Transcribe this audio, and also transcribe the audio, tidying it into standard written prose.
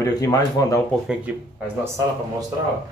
Aqui mais, vou andar um pouquinho aqui mais na sala para mostrar, ó.